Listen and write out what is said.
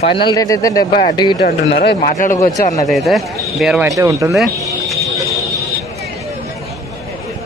Final rate అయితే 70 అటు ఇటు అంటున్నారు, మాట్లాడుకోవచ్చు అన్నది అయితే బేరం అయితే ఉంటుంది.